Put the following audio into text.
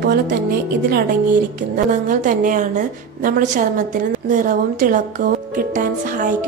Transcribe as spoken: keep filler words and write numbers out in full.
അതുപോലെ തന്നെ ഇതിലടങ്ങിയിരിക്കുന്ന ഗുണങ്ങൾ തന്നെയാണ് നമ്മുടെ ചർമ്മത്തിന് നിറവും തിളക്കവും കിട്ടാൻ സഹായിക്കുന്നത്.